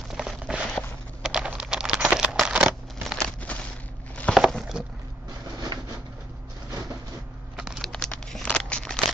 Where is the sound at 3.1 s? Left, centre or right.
Centre.